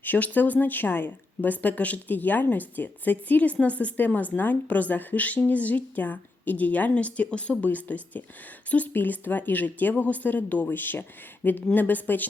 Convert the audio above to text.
Що ж це означає? Безпека життєдіяльності – це цілісна система знань про захищеність життя і діяльності особистості, суспільства і життєвого середовища від небезпечних.